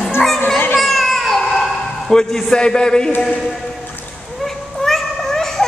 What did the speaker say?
What'd you say, baby?